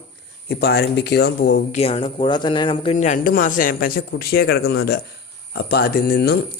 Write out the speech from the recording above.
ഇപ്പോൾ ആരംഭിക്കാൻ പോവുകയാണ്. കൂടാതെ തന്നെ നമുക്ക് ഇനി 2 മാസം പെൻഷൻ കുടിശ്ശിക കിടക്കുന്നുണ്ട്. അപ്പോൾ അതിൽ നിന്നും